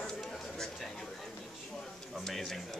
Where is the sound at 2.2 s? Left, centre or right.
Centre.